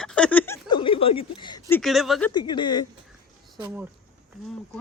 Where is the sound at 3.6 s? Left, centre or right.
Centre.